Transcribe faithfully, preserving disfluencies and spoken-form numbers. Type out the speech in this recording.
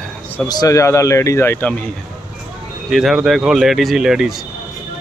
सबसे ज़्यादा ladies item ही है, जिधर देखो लेडीज़ ही लेडीज़।